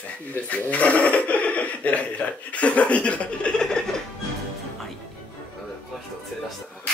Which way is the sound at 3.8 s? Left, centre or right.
Centre.